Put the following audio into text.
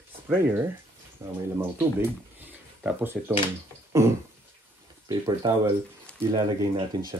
Sprayer, may lamang tubig. Tapos itong paper towel, ilalagay natin siya.